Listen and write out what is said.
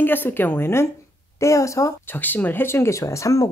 생겼을 경우에는 떼어서 적심을 해주는 게 좋아요. 삽목을.